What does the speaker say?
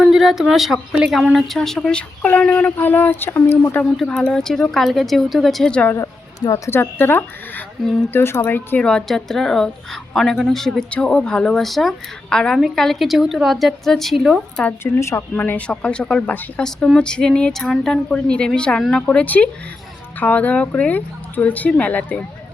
বন্ধুরা, তোমরা সকলে কেমন আছো? আশা করি সকলে অনেক অনেক ভালো আছো। আমিও মোটামুটি ভালো আছি। তো কালকে যেহেতু গেছে রথযাত্রা, তো সবাইকে রথযাত্রার অনেক অনেক শুভেচ্ছা ও ভালোবাসা। আর আমি কালকে যেহেতু রথযাত্রা ছিল, তার জন্য সকাল সকাল বাসি কাজকর্ম ছিঁড়ে নিয়ে ছান টান করে নিরামিষ রান্না করেছি, খাওয়া দাওয়া করে চলছি মেলাতে।